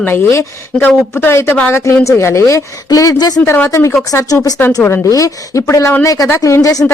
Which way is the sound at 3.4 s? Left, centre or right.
Left.